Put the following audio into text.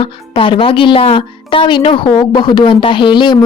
ಪರವಾಗಿಲ್ಲ, ತಾವಿನ್ನೂ ಹೋಗಬಹುದು ಅಂತ ಹೇಳಿ.